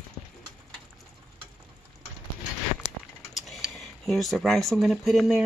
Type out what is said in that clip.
Here's the rice I'm going to put in there.